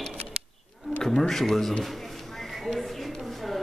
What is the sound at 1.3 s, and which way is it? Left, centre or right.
Speech, centre.